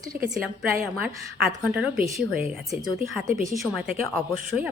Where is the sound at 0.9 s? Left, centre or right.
Centre.